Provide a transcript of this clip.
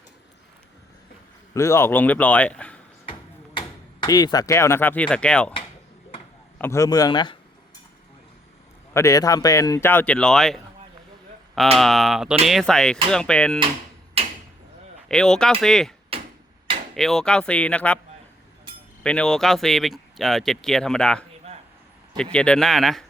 รื้อออกลงเรียบร้อย ที่สระแก้วนะครับ ที่สระแก้วอำเภอเมืองนะ ก็เดี๋ยวจะทำเป็นเจ้า700ตัวนี้ใส่เครื่องเป็น AO 9C AO 9C นะครับ เป็น AO 9C เป็น7เกียร์ธรรมดา7เกียร์เดินหน้านะ